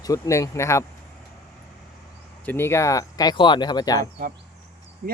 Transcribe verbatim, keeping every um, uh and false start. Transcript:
ชุดหนึ่งนะครับ ชุดนี้ก็ใกล้คลอดนะครับอาจารย์ ครับ